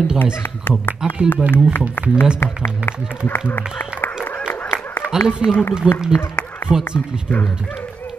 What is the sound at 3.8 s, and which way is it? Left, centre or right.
Speech, left.